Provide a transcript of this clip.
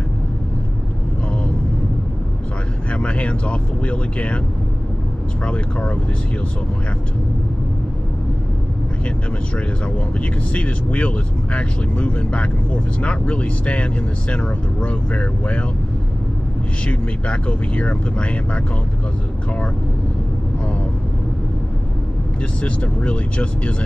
So I have my hands off the wheel again. There's probably a car over this hill, so I'm gonna have to, I can't demonstrate as I want, but you can see this wheel is actually moving back and forth. It's not really staying in the center of the road very well. He's shooting me back over here. I'm putting my hand back on because of the car. This system really just isn't